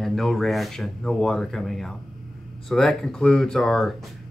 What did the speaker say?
And no reaction, no water coming out. So that concludes our